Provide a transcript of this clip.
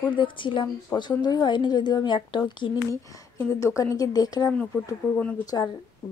দেখছিলাম, পছন্দই হয়নি, যদিও আমি একটাও কিনিনি, কিন্তু দোকানে গিয়ে দেখলাম নুপুর টুপুর কোনো কিছু আর।